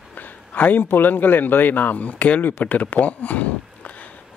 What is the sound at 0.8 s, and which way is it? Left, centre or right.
Speech, left.